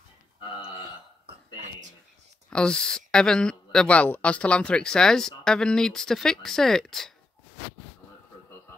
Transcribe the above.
As Evan, well, as Telanthric says, Evan needs to fix it.